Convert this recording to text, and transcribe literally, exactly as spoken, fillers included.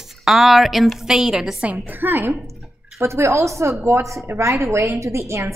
r and theta at the same time, but we also got right away into the answer.